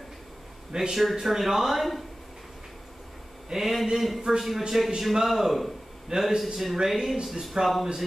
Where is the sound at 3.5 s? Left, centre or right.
Centre.